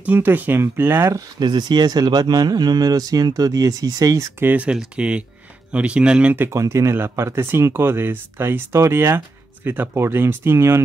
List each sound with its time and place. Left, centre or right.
0.0 s speech: right
1.4 s speech: right
4.6 s speech: centre
6.5 s speech: right